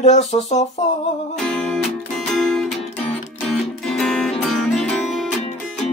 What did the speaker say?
So far.